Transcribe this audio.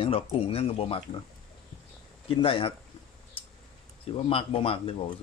ຍັງດອກ ກຸ້ງຫຍັງກໍບໍ່ມັກເນາະ ກິນໄດ້ຮັກ ຊິວ່າມັກບໍ່ມັກເດ້ ເວົ້າ